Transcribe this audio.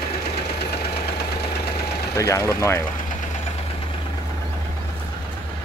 แต่ยางรถน้อยวะ